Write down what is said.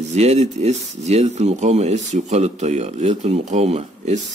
زيادة S، زيادة المقاومة S يقل التيار، زيادة المقاومة S.